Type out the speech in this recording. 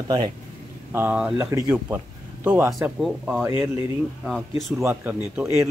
जाता है लकड़ी के ऊपर, तो वहाँ से आपको एयर लेयरिंग की शुरुआत करनी है। तो एयर